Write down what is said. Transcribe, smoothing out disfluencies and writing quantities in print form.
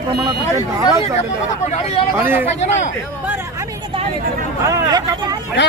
प्रमाणात इथे नाराज झालेले आहेत आणि बरं, आम्ही इथे 10 मिनिटं थांबतो.